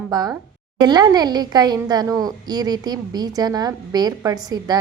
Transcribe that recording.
ಎಲ್ಲ ನೆಲ್ಲಿಕಾಯಿಂದನೂ ಈ ರೀತಿ ಬೀಜನ ಬೇರ್ಪಡಿಸಿದ್ದ.